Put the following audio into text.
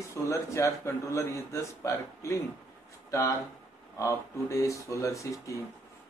Solar charge controller is the sparkling star of today's solar system.